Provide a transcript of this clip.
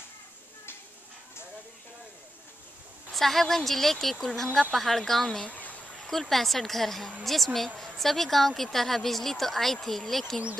साहेबगंज जिले के कुलभंगा पहाड़ गांव में कुल 65 घर हैं, जिसमें सभी गांव की तरह बिजली तो आई थी, लेकिन।